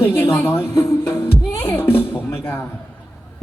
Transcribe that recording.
ได้ไงนอนน้อย นี่ ผมไม่กล้า